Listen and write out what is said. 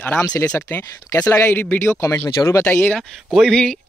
आराम से ले सकते हैं। तो कैसा लगा ये वीडियो कमेंट में ज़रूर बताइएगा। कोई भी।